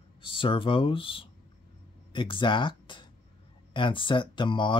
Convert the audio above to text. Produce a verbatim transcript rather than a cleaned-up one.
Servos, Exact, and set the mod.